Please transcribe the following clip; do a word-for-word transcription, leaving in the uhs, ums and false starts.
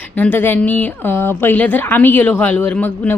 नंतर त्यांनी पहिलं तर आम्ही गेलो हॉलवर, मग.